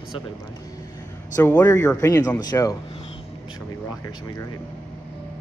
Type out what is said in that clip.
What's up, everybody? So what are your opinions on the show? It's gonna be rocker. It's gonna be great.